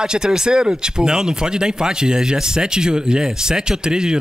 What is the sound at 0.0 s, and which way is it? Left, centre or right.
Speech, right.